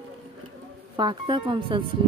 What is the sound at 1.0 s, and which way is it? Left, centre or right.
Speech, centre.